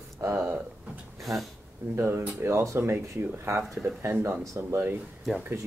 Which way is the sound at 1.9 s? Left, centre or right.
Right.